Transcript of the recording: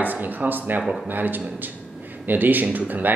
Enhanced network management. In addition to conventional